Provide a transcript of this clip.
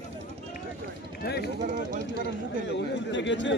গেছে।